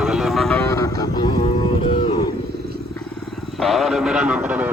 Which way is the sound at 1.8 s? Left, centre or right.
Centre.